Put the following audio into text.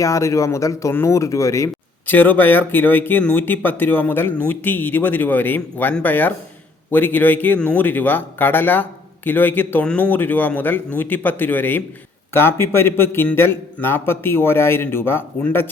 രൂപ മുതൽ 90 രൂപ വരെയും, ചെറുപയർ കിലോയ്ക്ക് 110 രൂപ മുതൽ 120 രൂപ വരെയും, വൻപയർ ഒരു കിലോയ്ക്ക് 100 രൂപ, കടല കിലോയ്ക്ക് 90 രൂപ മുതൽ 110 രൂപ വരെയും, കാപ്പിപ്പരിപ്പ് കിൻഡൽ 41,000 രൂപ, ഉണ്ട.